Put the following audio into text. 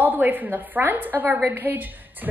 All the way from the front of our rib cage to the